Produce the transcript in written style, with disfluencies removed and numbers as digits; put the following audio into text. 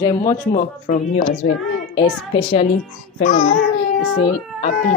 Much more from you as well, especially Feranmi. He's saying happy.